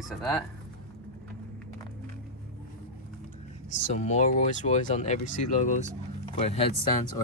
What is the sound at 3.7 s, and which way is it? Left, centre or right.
Speech, left.